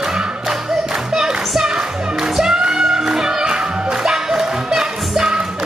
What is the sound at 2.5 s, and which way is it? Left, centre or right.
Music, centre.